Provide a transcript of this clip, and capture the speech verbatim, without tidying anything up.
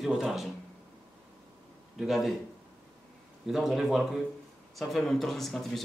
Votre argent. Regardez. Dedans, vous allez voir que ça fait même trois cent cinquante mille.